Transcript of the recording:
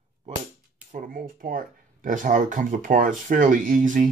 But for the most part, that's how it comes apart. It's fairly easy.